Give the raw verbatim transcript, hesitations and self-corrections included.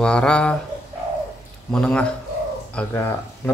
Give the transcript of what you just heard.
Suara menengah agak.